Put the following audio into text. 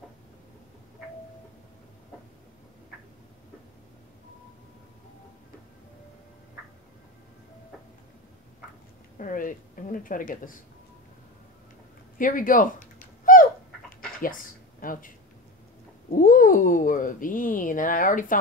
Alright, I'm gonna try to get this. Here we go. Woo! Yes. Ouch. Ooh, ravine. And I already found